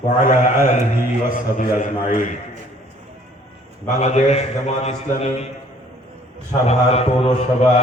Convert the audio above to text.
ওয়া আলা আলিহি ওয়া আসহাবিহি আজমাইন। বাংলাদেশ জামায়াতে ইসলামী সাভার পৌরসভা।